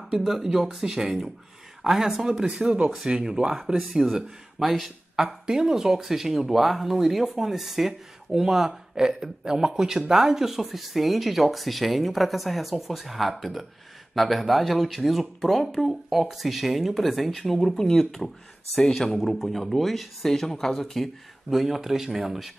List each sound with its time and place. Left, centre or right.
0.1 s speech: centre
2.3 s speech: right
3.5 s speech: centre